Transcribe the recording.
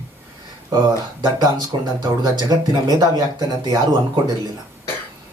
ದಡ್ಡ ಅನ್ಸ್ಕೊಂಡಂಥ ಹುಡುಗ ಜಗತ್ತಿನ ಮೇಧಾವಿ ಆಗ್ತಾನೆ ಅಂತ ಯಾರೂ ಅಂದ್ಕೊಂಡಿರಲಿಲ್ಲ.